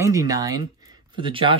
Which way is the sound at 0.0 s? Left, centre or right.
Centre.